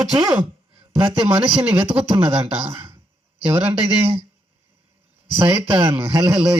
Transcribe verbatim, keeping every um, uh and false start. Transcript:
ప్రతి మనిషిని వెతుకుతున్నదంట. ఎవరంట ఇది? సైతాన్. హల్లెలూయా.